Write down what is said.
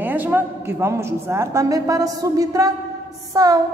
Mesma que vamos usar também para subtração.